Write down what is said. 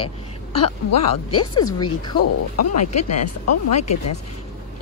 Wow, this is really cool. Oh my goodness. Oh my goodness.